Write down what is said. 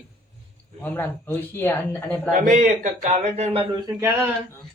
હમણાં ડોશી અને પેલા તમે કાવેતરમાં ડોશી ક્યાં?